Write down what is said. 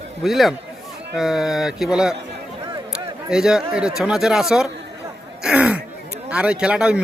বুঝলেন? কি বলে, এই যে এটা ছৌ নাচের আসর, আর এই খেলাটা।